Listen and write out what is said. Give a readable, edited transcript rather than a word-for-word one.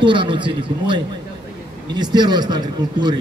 Nu ține cu noi, Ministerul ăsta Agriculturii.